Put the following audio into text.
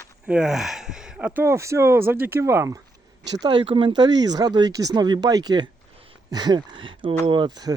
Ех, а то все завдяки вам. Читаю коментарі, згадую якісь нові байки. От.